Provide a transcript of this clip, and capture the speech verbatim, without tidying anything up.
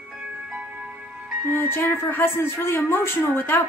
Uh, Jennifer Hudson's really emotional without